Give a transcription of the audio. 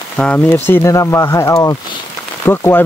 ມີ FC ແນະນຳວ່າໃຫ້ເອົາເປືອກກ້ວຍ